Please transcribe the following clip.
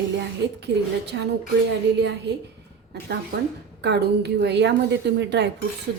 आहेत. खिरीला छान उकळी आलेली आहे. आता आपण काढून घेऊया. यामध्ये तुम्ही ड्रायफ्रूटसुद्धा.